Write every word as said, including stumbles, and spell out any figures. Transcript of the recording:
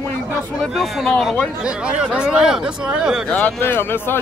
Between this one and this one all the way. Right here, this right here, this one right here. God damn, that's how.